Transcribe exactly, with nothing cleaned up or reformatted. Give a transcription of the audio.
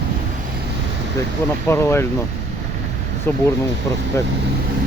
Як вона паралельно Соборному проспекту.